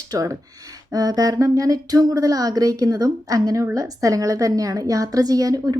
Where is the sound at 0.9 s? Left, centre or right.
Right.